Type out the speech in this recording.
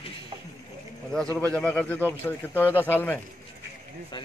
1500 रुपये जमा करते तो अब कितना हो जाता साल में?